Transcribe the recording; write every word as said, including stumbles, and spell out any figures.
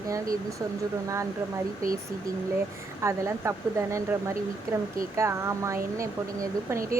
பின்னாடி எது சொஞ்சிடும்னான்ற மாதிரி பேசிட்டீங்களே, அதெல்லாம் தப்பு தானேன்ற மாதிரி விக்ரம் கேட்க, ஆமாம் என்ன இப்போ நீங்கள் இது பண்ணிகிட்டே.